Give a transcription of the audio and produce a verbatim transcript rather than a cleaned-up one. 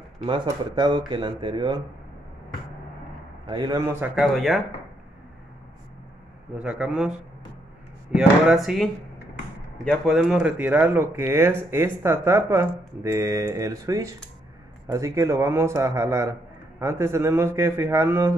Más apretado que el anterior. Ahí lo hemos sacado ya. Lo sacamos. Y ahora sí, ya podemos retirar lo que es esta tapa del switch. Así que lo vamos a jalar. Antes tenemos que fijarnos.